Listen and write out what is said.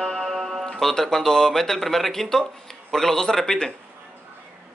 Cuando mete el primer requinto, porque los dos se repiten.